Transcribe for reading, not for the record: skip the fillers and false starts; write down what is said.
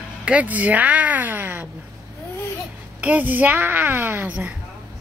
Good job. Good job.